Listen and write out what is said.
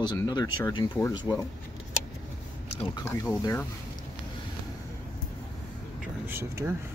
There's another charging port as well. Little cubby hole there. Drive shifter.